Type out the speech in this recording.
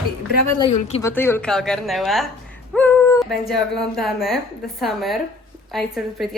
Brawa dla Julki, bo to Julka ogarnęła. Woo! Będzie oglądane The Summer I Turned Pretty.